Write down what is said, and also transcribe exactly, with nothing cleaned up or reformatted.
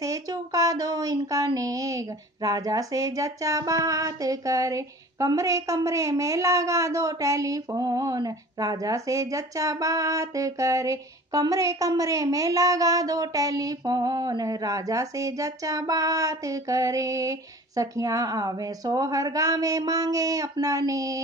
से चुका दो इनका नेग, राजा से जच्चा बात करे। कमरे कमरे में लगा दो टेलीफोन, राजा से जच्चा बात करे। कमरे कमरे में लगा दो टेलीफोन, राजा से जच्चा बात करे। सखियां आवे सोहर गावे मांगे अपना नेग।